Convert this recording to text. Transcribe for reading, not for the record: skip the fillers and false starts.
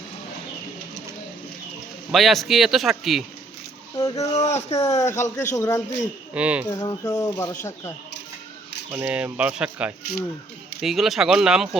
ভাই, আজকে এত শাক কি? আজকে কালকে সংক্রান্তি। এখন কেউ 12 শাক খায়। মানে 12 শাক খায়। হুম। তো এইগুলো শাকর নাম?